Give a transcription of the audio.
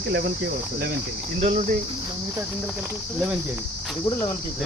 11 kV వస్తుంది. 11 kV. ఇందులో నుండి మిగతా జిందల్కి ఎంత వస్తుంది? 11 kV. ఇది కూడా 11 kV.